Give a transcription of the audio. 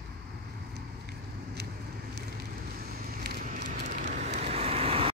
(no speech)